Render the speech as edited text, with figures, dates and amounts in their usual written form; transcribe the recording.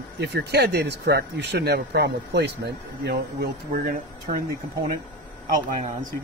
If your CAD data is correct, you shouldn't have a problem with placement. You know, we're going to turn the component outline on so you